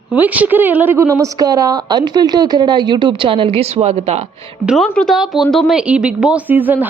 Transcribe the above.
ವೀಕ್ಷಕರೇ, ಎಲ್ಲರಿಗೂ ನಮಸ್ಕಾರ. ಅನ್ಫಿಲ್ಟರ್ ಕನ್ನಡ ಯೂಟ್ಯೂಬ್ ಚಾನೆಲ್ಗೆ ಸ್ವಾಗತ. ಡ್ರೋನ್ ಪ್ರತಾಪ್ ಒಂದೊಮ್ಮೆ ಈ big boss season